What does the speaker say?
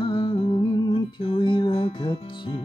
마음 표의와 같이.